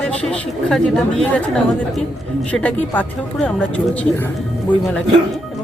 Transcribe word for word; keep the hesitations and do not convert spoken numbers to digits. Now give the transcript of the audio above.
সেই শিক্ষা যেটা দিয়ে গেছেন আমাদেরকে, সেটাকেই পাথেয় করে আমরা চলছি বইমেলাকে নিয়ে। এবং।